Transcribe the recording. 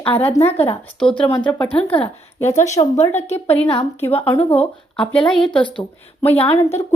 आराधना करा, स्तोत्रमंत्र पठण करा, याचा 100% परिणाम किंवा अनुभव आपल्याला येत असतो. मग यानंतर.